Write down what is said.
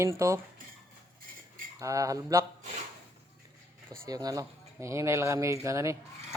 Ito, hollow block. Tapos yung ano, may hinay lang kami gana ni.